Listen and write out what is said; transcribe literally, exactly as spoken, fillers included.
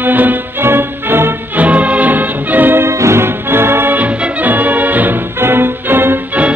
(no speech)